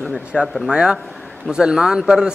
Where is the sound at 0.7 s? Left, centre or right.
Centre.